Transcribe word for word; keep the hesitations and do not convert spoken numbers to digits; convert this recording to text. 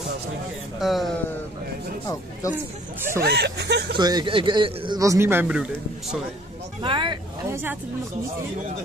Uh, oh, dat... Sorry. Sorry, ik, ik, ik, het was niet mijn bedoeling. Sorry. Maar wij zaten er nog niet in.